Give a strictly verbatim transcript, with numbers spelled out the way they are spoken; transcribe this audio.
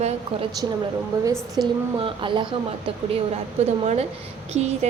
குறைச்சி நம்மளை ரொம்பவே ஸ்லிம்மாக அழகாக மாற்றக்கூடிய ஒரு அற்புதமான கீரை.